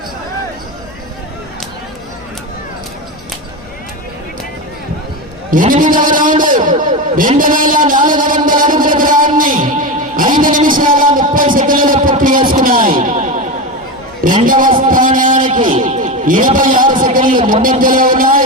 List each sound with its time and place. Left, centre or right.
5.5 s a man's voice: right
14.4 s a man's voice: right